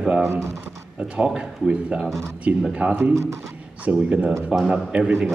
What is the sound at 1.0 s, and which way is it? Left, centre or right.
Speech, right.